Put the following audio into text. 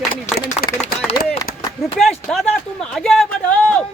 चरणी विनंती करीत आहे. रुपेश दादा, तुम आगे बढ़ो.